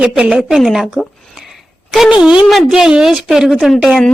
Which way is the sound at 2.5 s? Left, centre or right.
Centre.